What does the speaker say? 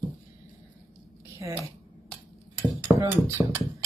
Ok, pronto.